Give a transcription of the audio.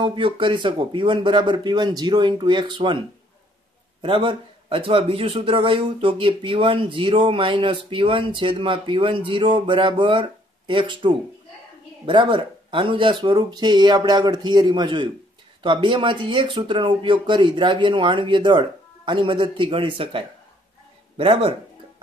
ઉપયોગ કરી શકો, P1 બરાબર P1 0 into X1, બરાબર? અથવા બીજું સૂત્ર કયું? તો કે P1 0 minus P1 છેદમાં P1 0 બરાબર X2, બરાબર? આનું જે આ સ્વરૂપ છે એ આપણે આગળ થિયરીમાં જોયું. તો આ બેમાંથી એક સૂત્રનો ઉપયોગ કરી દ્રાવ્યનું આણ્વીય દળ આની મદદથી ગણી શકાય, બરાબર?